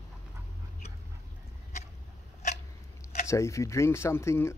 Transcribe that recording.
So if you drink something